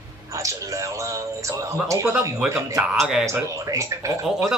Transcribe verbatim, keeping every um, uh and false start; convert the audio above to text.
啊，盡量啦。咁啊唔係，我覺得唔會咁渣嘅佢，我我我覺得。